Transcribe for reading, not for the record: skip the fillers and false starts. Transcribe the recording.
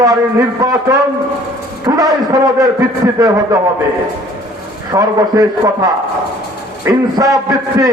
নির্বাচন জুলাই সনদের ভিত্তিতে হতে হবে। সর্বশেষ কথা, ইনসাফ ভিত্তিক।